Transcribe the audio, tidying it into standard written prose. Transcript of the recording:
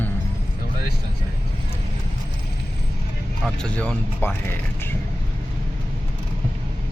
एवढा डिस्टन्स आहे. आजचं जेवण बाहेर.